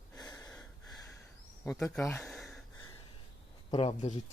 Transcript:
Отака правда життя.